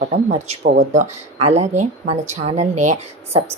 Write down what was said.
మర్చిపోవద్దు. అలాగే మన ఛానల్ని.